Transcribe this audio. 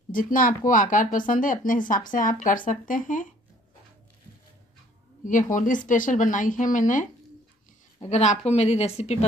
जितना आपको आकार पसंद है अपने हिसाब से आप कर सकते हैं। ये होली स्पेशल बनाई है मैंने। अगर आपको मेरी रेसिपी।